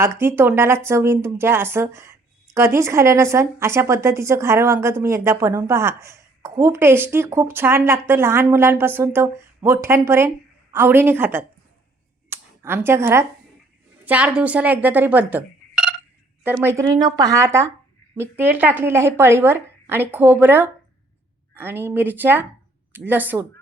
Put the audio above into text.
अगदी तोंडाला चव येईन तुमच्या, असं कधीच खाल्लं नसन अशा पद्धतीचं खारं वांगं तुम्ही एकदा बनवून पहा. खूप टेस्टी, खूप छान लागतं. लहान मुलांपासून तर मोठ्यांपर्यंत आवडीने खातात. आमच्या घरात 4 दिवसाला एकदा तरी बनतं. तर मैत्रिणींनो पहा, आता मी तेल टाकलेलं आहे पळीवर आणि खोबरं आणि मिरच्या, लसूण.